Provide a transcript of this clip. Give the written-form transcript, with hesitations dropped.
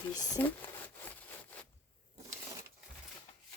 8.